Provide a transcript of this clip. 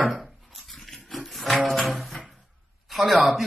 的。它俩并。